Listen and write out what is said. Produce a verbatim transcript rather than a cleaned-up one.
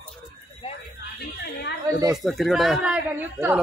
ये दोस्तों क्रिकेट है। देखो।